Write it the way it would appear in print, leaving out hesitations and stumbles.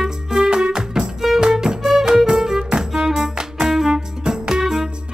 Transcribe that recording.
(no speech)